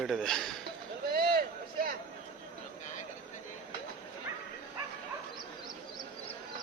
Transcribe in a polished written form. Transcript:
ಇದೆ.